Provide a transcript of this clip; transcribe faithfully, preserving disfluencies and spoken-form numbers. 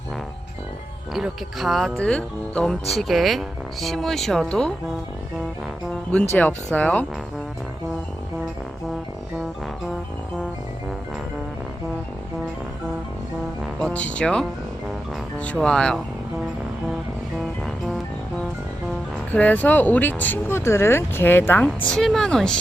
이렇게 가득 넘치게 심으셔도 문제 없어요. 멋지죠? 좋아요. 그래서 우리 친구들은 개당 칠만 원씩.